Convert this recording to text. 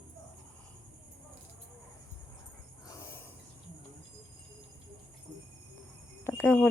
তোকে।